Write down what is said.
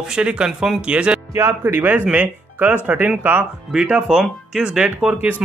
Officially confirm किया जाए कि आपके डिवाइस में ColorOS 13 का बीटा फॉर्म किस डेट को और किस।